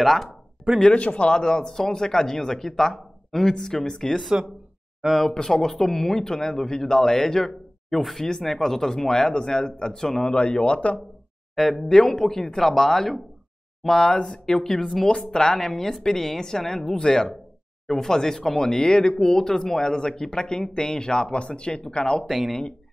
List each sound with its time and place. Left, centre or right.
0.0 s speech: centre
0.9 s speech: left; by 4.2 s centre
5.2 s speech: centre
10.3 s speech: left
11.5 s speech: centre; by 22.2 s left
22.2 s speech: centre